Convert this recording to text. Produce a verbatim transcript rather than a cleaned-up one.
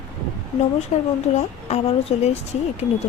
নমস্কার বন্ধুরা, আবারও চলে এসেছি একটি নতুন।